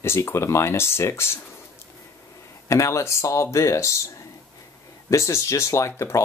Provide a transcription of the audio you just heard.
is equal to minus 6. And now let's solve this. This is just like the problem.